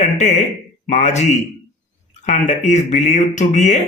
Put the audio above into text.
అంటే మాజీ. And is believed to be a.